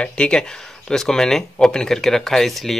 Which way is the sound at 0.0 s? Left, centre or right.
Centre.